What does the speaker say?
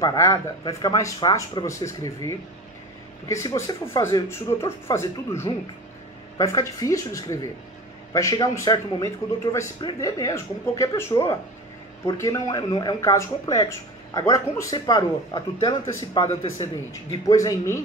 Separada, vai ficar mais fácil para você escrever. Porque se você for fazer, se o doutor for fazer tudo junto, vai ficar difícil de escrever. Vai chegar um certo momento que o doutor vai se perder mesmo, como qualquer pessoa. Porque não é um caso complexo. Agora, como separou a tutela antecipada antecedente, depois a emenda